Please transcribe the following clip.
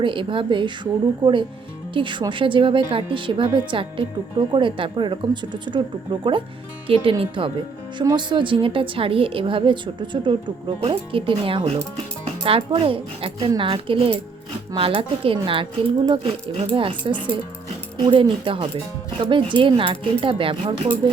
এভাবে সরু করে ঠিক শসা যেভাবে কাটি সেভাবে চারটে টুকরো করে তারপর এরকম ছোটো ছোটো টুকরো করে কেটে নিতে হবে। সমস্ত ঝিঙেটা ছাড়িয়ে এভাবে ছোট ছোট টুকরো করে কেটে নেওয়া হলো। তারপরে একটা নারকেলের মালা থেকে নারকেলগুলোকে এভাবে আস্তে আস্তে কুড়ে নিতে হবে। তবে যে নারকেলটা ব্যবহার করবে।